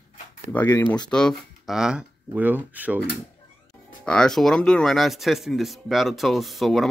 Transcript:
If I get any more stuff, I will show you. All right, so what I'm doing right now is testing this Battletoads. So what I'm